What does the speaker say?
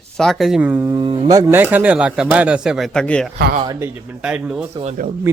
શાક હજી મગ નાખ્યા ને લાગતા બહાર હશે ભાઈ તગે. હા, અડી જાય પણ ટાઈટ નું ઓછું વાંધો.